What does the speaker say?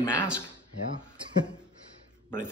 Mask. Yeah. But I